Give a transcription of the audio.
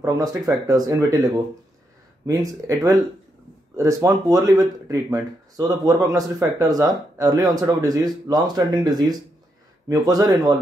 Prognostic factors in vitiligo means it will respond poorly with treatment. So the poor prognostic factors are early onset of disease, long-standing disease, mucosal involvement.